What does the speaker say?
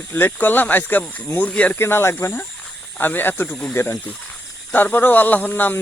Late করলাম, আজকে মুরগি আর কেনা লাগবে না, আমি এতটুকু গ্যারান্টি। তারপরেও আল্লাহর নাম।